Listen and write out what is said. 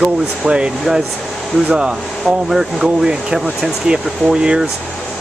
Goalies played. You guys lose a All-American goalie in Kevin Litinsky after 4 years.